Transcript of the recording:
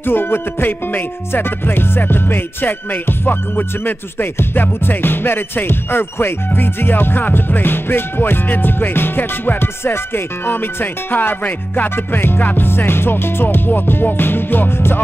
Do it with the paper mate, set the plate, set the bait, checkmate. I'm fucking with your mental state. Double take, meditate, earthquake, VGL contemplate, big boys integrate, catch you at the cess gate, army tank, high rank, got the bank, got the shank, talk the talk, walk the walk from New York to.